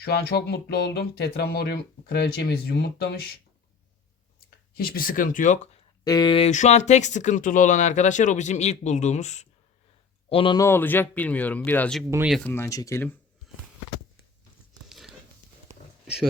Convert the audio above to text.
Şu an çok mutlu oldum. Tetramorium kraliçemiz yumurtlamış. Hiçbir sıkıntı yok. Şu an tek sıkıntılı olan arkadaşlar o bizim ilk bulduğumuz. Ona ne olacak bilmiyorum. Birazcık bunu yakından çekelim. Şöyle.